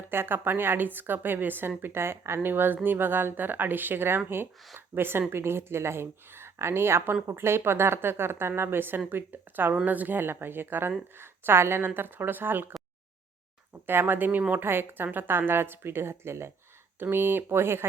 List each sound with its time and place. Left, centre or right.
0.1 s a woman's voice: right
13.8 s speech: right